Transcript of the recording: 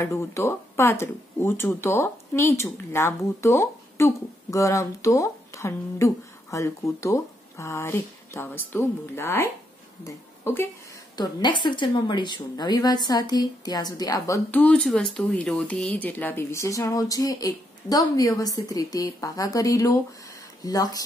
જાડું તો પાતળું, ઊંચું તો નીચું, લાંબુ તો ટૂંકું, ગરમ તો ઠંડુ, હલકું તો ભારે. તો આ વસ્તુ ભૂલાય નહીં. ઓકે, તો નેક્સ્ટ લેક્ચરમાં મળીશું નવી વાત સાથે. ત્યાં સુધી આ બધું જ વસ્તુ વિરોધી જેટલા બી વિશેષણો છે એકદમ વ્યવસ્થિત રીતે પાકા કરી લો, લખી.